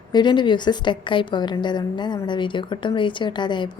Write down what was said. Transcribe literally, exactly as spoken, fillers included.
വീഡിയോന്റെ views സ്റ്റക്കായി പോകാറുണ്ട്. അതുകൊണ്ട് തന്നെ നമ്മുടെ വീഡിയോക്കൊട്ടും റീച്ച് കിട്ടാതെ ആയി.